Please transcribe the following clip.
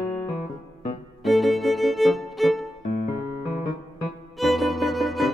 (no speech)